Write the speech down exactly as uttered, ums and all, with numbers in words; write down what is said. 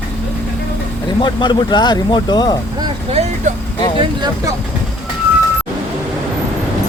Remote ಮಾಡಿಬಿಟ್ರಾ remote? Straight left.